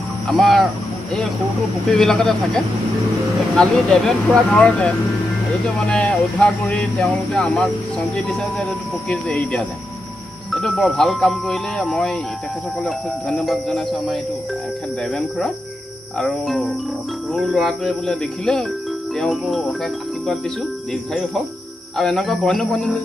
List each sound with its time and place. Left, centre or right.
0.3 s speech: centre
1.9 s speech: centre
6.8 s speech: centre
8.2 s speech: left
10.5 s speech: centre
17.3 s speech: centre
19.1 s speech: centre
22.2 s speech: centre